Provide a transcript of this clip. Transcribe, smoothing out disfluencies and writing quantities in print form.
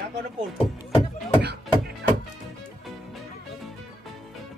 Ako na po.